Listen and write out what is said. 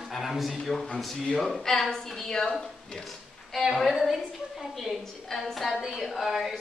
And I'm Ezekiel. I'm the CEO. And I'm a CDO. Yes. And we're the latest care package. Sadly, our